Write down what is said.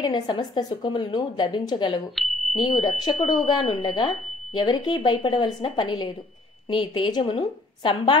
సమస్త సుఖములను లభించగలవు. నీవు రక్షకుడుగా నుండగా ఎవరికీ భయపడవలసిన పని లేదు. నీ తేజమును సంభాష.